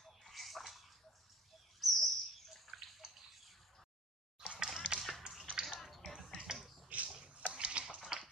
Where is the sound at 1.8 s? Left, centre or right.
Centre.